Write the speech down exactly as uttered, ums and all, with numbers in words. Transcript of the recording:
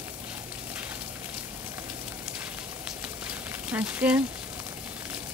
まっくん。